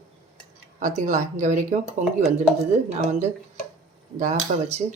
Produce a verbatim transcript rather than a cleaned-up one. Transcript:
பார்த்தீங்களா, இங்கே வரைக்கும் பொங்கி வந்திருந்தது. நான் வந்து இந்த ஆப்பை வச்சு.